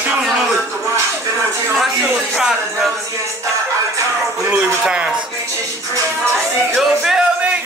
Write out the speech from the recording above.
My shoes Prada, brother. Louis Vuitton. You feel me?